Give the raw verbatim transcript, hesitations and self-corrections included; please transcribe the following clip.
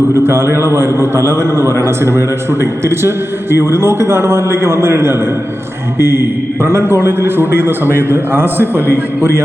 ഒരു കാലയളവായിരുന്നു തലവൻ എന്ന് പറയുന്ന സിനിമയുടെ ഷൂട്ടിംഗ്. തിരിച്ച് ഈ ഒരു നോക്ക് കാണുവാനിലേക്ക് വന്നു കഴിഞ്ഞാൽ, ഈ ബ്രണ്ണൻ കോളേജിൽ ഷൂട്ട് ചെയ്യുന്ന സമയത്ത് ആസിഫ് അലി ഒരു.